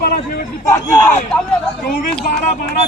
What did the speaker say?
शेवटची 5 मिनिटं. 24-12, 12.